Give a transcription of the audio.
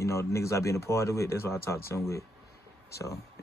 You know, the niggas I be in the party with, that's what I talk to them with. So.